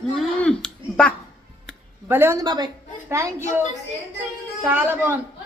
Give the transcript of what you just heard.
బా భలే ఉంది బాబాయ్, thank you, చాలా బాగుంది.